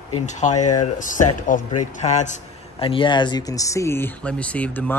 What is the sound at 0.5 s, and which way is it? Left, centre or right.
Speech, left.